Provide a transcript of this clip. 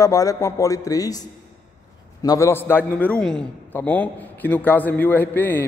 Trabalha com a Poly 3 na velocidade número 1, tá bom? Que no caso é 1000 RPM.